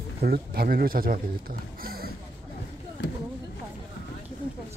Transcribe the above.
별로 밤에로 자주 와야 되겠다. 너무 좋다. 기분 좋아져.